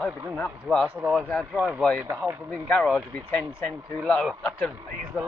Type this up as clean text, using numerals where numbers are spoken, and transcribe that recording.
I hope it doesn't happen to us, otherwise our driveway, the whole blooming garage would be 10 cent too low. I have to raise the